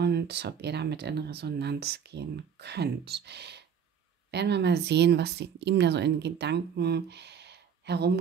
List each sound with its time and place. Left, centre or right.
0.0 s speech: right